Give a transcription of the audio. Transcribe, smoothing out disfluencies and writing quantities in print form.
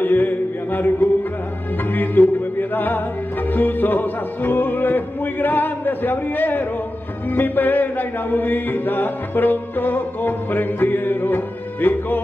Mi amargura y tuve piedad, sus ojos azules muy grandes se abrieron, mi pena inaudita pronto comprendieron y